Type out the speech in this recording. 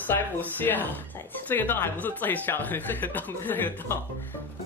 塞不下。再一次。这个洞还不是最小的，这个洞，这个洞。